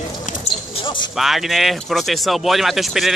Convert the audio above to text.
Wagner, proteção boa de Matheus Pereira.